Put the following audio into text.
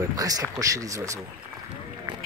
Presque approcher les oiseaux.